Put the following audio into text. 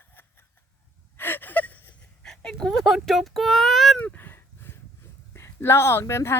ให้กูบอกจบก่อน เราออกเดินทาง